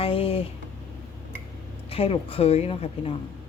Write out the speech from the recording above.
ไข่ลูกเขยเนาะค่ะพี่น้อง